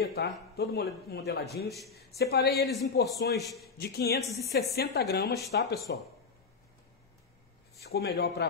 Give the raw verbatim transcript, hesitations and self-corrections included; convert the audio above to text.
tá? Todo modeladinhos. Separei eles em porções de quinhentos e sessenta gramas, tá, pessoal? Ficou melhor pra